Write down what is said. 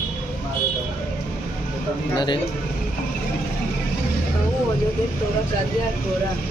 ना रे। कहूँ अजोधे तोरा कारिया गोरा।